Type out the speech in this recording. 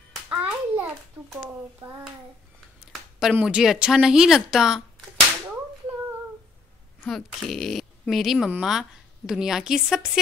I love to go back. पर मुझे अच्छा नहीं लगता। I don't love. Okay. मेरी मम्मा दुनिया की सबसे।